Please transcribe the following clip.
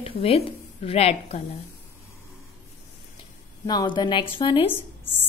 With red color. Now the next one is